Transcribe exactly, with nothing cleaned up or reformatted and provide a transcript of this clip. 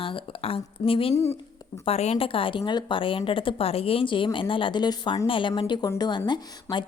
നിവിൻ പറയേണ്ട കാര്യങ്ങൾ പറയേണ്ടിടത്ത് പറയുകയും ചെയ്യും. എന്നാൽ അതിലൊരു ഫൺ എലമെൻറ്റ് കൊണ്ടുവന്ന്.